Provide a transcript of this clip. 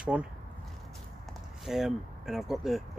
One, and I've got the